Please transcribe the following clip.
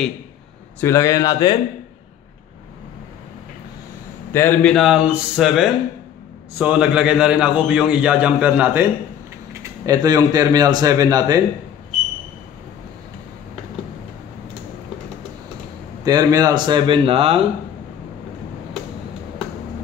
8. So ilagay na natin. Terminal 7. So naglagay na rin ako yung i-jumper natin. Ito yung terminal 7 natin. Terminal 7 ng